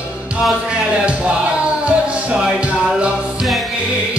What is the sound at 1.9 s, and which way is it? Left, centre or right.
Music, centre.